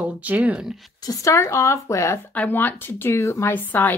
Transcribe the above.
June. To start off with, I want to do my side.